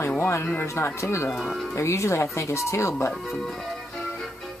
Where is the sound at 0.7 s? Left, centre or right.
Left.